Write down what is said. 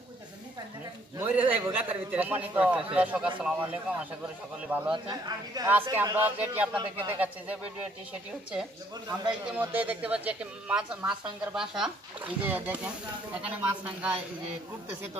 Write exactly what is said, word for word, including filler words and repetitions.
মরে যাইবো গাতার ভিতরে। সম্মানিত দর্শক, আসসালামু আলাইকুম। আশা করি সকলে ভালো আছেন। আজকে আমরা যেটি আপনাদেরকে দেখাচ্ছি যে ভিডিওটি, সেটি হচ্ছে আমরা ইতিমধ্যে দেখতে পাচ্ছি একটি মাছ মাছরাঙ্গার বাসা। এই যে দেখেন, এখানে মাছরাঙ্গা এই যে কুটতেছে। তো।